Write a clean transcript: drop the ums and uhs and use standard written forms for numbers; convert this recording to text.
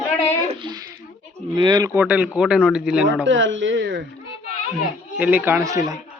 ಮೇಲ್ಕೋಟೆಲಿ ಕೋಟೆ ನೋಡಿದ್ದಿಲ್ಲ ನೋಡಪ್ಪ. ಅಲ್ಲಿ ಎಲ್ಲಿ ಕಾಣಿಸ್ಲಿಲ್ಲ.